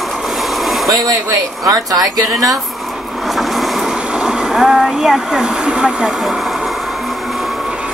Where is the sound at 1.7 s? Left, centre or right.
Right.